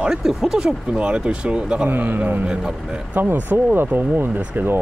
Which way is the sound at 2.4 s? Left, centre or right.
Centre.